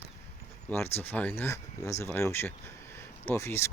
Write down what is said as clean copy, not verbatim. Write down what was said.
Bardzo fajne. Nazywają się po fińsku.